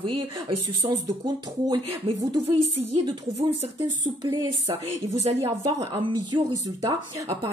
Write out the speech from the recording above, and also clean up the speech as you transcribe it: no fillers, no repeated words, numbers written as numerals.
Ce sens de contrôle, mais vous devez essayer de trouver une certaine souplesse et vous allez avoir un meilleur résultat.